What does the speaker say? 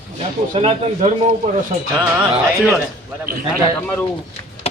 આખું સનાતન ધર્મ ઉપર અસર છે. હા, સાચી વાત. તમારું.